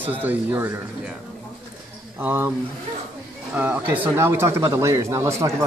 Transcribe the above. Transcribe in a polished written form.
This is the ureter. Yeah. Okay, so now we talked about the layers. Now let's talk about